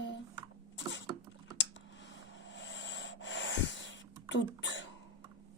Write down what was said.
Тут.